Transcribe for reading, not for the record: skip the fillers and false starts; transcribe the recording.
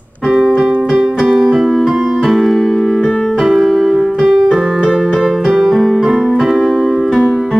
(no speech)